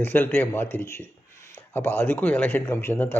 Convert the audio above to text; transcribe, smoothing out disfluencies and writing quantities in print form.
ரிசல்ட்டே மாற்றிருச்சு. அப்போ அதுக்கும் election commission தான்.